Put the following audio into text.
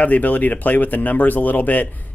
Have the ability to play with the numbers a little bit.